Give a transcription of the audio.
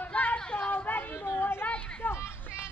Let's go, Benny boy, let's go.